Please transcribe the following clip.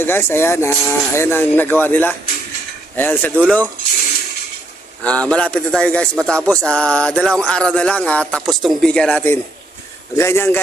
Guys, ayan, ayan ang nagawa nila. Ayan sa dulo. Malapit na tayo guys matapos. 2 araw na lang, tapos tong biga natin. Ganyan guys.